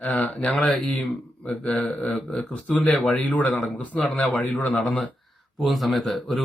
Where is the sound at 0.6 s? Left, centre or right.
Left.